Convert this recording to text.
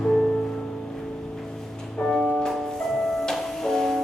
(no speech)